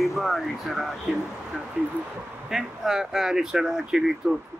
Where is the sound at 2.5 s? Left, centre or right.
Centre.